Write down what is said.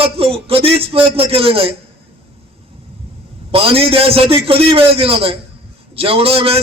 कधीच प्रयत्न केले नाही. पाणी द्यायसाठी कधी वेळ दिला नाही. जेवढा वेळ.